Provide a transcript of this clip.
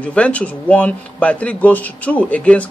Juventus won by 3-2 against